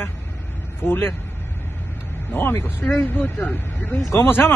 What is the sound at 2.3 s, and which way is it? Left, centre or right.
Speech, left.